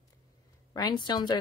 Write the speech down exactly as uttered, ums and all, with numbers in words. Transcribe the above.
Rhinestones are